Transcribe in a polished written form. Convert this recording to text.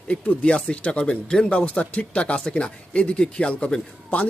একটু দেওয়ার চেষ্টা করবেন। ড্রেন ব্যবস্থা ঠিকঠাক আছে কিনা এদিকে খেয়াল করবেন। পানি।